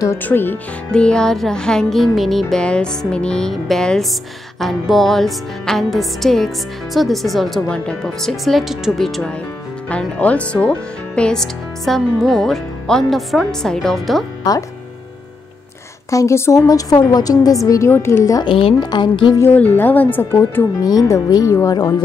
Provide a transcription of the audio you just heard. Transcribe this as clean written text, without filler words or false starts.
The tree, they are hanging many bells and balls and the sticks. So this is also one type of sticks. Let it to be dry, and also paste some more on the front side of the card. Thank you so much for watching this video till the end, and give your love and support to me the way you are always.